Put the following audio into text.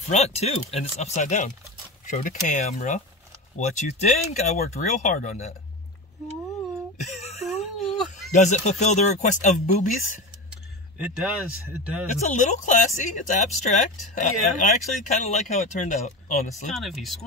Front too, and it's upside down. Show the camera what you think. I worked real hard on that. Ooh. Does it fulfill the request of boobies? It does. It does. It's a little classy. It's abstract. Yeah. I actually kind of like how it turned out, honestly. Kind of, you squint.